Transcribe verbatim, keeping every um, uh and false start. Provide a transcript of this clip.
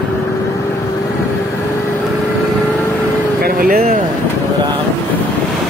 కానీ మళ్ళీ.